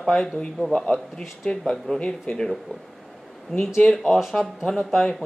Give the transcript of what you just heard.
পায় দৈব বা অদৃষ্টের বা গ্রহের ফেরের ওপর। নিজের অসাবধানতায়।